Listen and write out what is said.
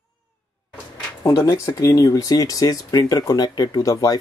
On the next screen you will see it says printer connected to the Wi-Fi.